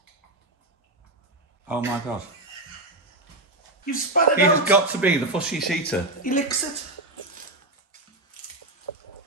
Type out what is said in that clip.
Oh my God. You've spat it out. He has got to be the fussiest eater. He licks it.